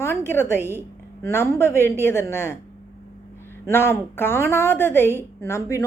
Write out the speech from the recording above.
காண்கிறதை நம்ப வேண்டியதென்ன? நாம் காணாததை நம்பினோம்.